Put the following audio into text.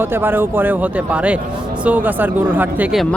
হতে পারে, উপরেও হতে পারে। চৌগাছার গরুর হাট থেকে।